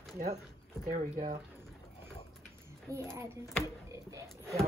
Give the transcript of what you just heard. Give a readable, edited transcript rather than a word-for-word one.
Yep, there we go. Yeah, I did. Yeah.